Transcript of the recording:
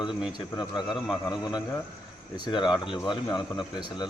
మేము చెప్పిన ప్రకారం మాకు అనుగుణంగా ఎస్సీ గారు ఆర్డర్లు ఇవ్వాలి. మేము అనుకున్న ప్లేసులలో.